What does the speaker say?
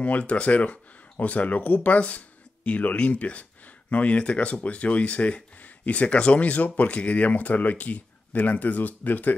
El trasero. O sea, lo ocupas y lo limpias, ¿no? Y en este caso, pues yo hice caso omiso porque quería mostrarlo aquí delante de ustedes.